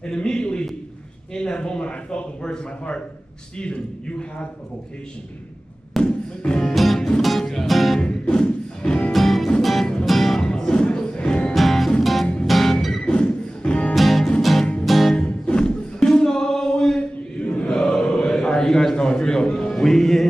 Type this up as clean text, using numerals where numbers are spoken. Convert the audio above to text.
And immediately, in that moment, I felt the words in my heart, Stephen, you have a vocation. You know it. You know it. All right, you guys know it. Here we go. We